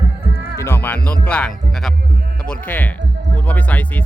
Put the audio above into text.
พี่น้องมาโนนกลางนะครับตำบลแค่อุทุมพรพิสัยศรี